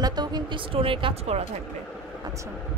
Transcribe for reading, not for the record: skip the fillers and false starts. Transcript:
ওনাতেও কিন্তু স্টোনের কাজ করা থাকবে। আচ্ছা।